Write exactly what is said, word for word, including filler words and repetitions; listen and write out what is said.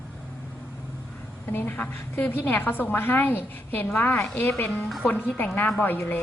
ตัวนี้นะคะ คือพี่แหนเขาส่งมาให้ เห็นว่าเอเป็นคนที่แต่งหน้าบ่อยอยู่แล้ว